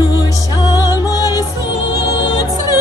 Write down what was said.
Shall my sword.